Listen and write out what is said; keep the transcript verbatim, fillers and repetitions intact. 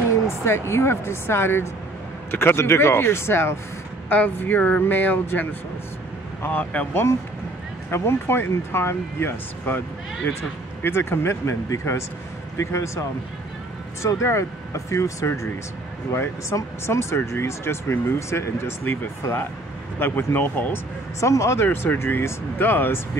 Means that you have decided to To cut the dick rid off. yourself of your male genitals. Uh, at one, at one point in time, yes, but it's a it's a commitment because, because um, so there are a few surgeries, right? Some some surgeries just removes it and just leave it flat, like with no holes. Some other surgeries does.